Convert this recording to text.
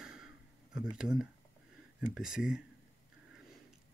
Ableton, MPC.